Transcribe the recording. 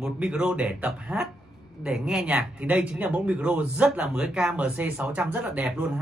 Một micro để tập hát, để nghe nhạc thì đây chính là mẫu micro rất là mới KMC 600, rất là đẹp luôn.